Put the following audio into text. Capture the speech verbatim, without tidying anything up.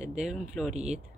De înflorit.